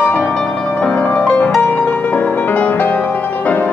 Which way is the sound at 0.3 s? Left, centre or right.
Centre.